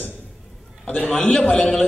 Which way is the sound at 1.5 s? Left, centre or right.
Left.